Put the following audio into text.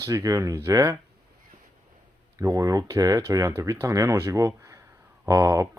지금 이제 요거 이렇게 저희한테 위탁 내놓으시고.